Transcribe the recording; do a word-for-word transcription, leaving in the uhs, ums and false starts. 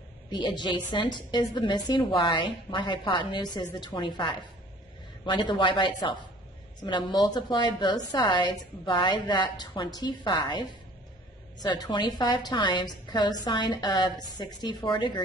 The adjacent is the missing y. My hypotenuse is the twenty-five. I want to get the y by itself. So I'm going to multiply both sides by that twenty-five. So twenty-five times cosine of sixty-four degrees.